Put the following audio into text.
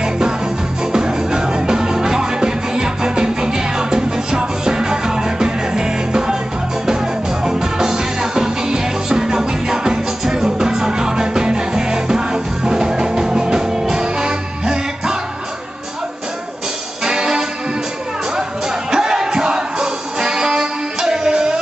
Haircut. Gotta get me up and get me down to the shops, and I gotta get a haircut. Get up on the eggs and a Weetabix too, 'cause I gotta get a haircut. Haircut. Haircut.